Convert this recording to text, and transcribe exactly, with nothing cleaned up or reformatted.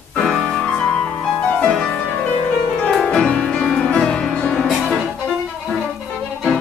(no speech)